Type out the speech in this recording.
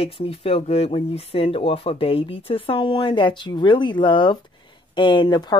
Makes me feel good when you send off a baby to someone that you really loved and the